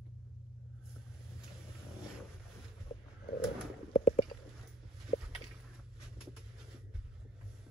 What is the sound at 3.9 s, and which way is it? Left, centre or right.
Stomach rumble, left.